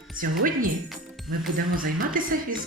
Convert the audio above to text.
Сьогодні ми будемо займатися.